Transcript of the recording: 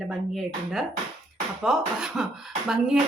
ഭംഗിയായിട്ടുണ്ട്. അപ്പോൾ ഭംഗിയായിട്ട്.